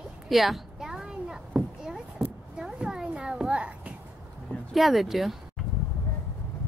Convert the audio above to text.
Yeah. Those are not work. Yeah, they do.